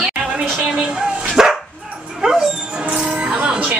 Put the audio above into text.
With me, Shandy? Come on, Shandy.